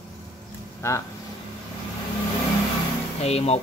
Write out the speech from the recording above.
Đó. Thì một.